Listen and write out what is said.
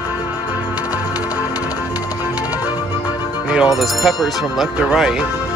We need all those peppers from left to right.